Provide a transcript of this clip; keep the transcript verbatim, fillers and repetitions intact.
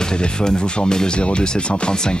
Téléphone, vous formez le zéro deux sept cent trente-cinq.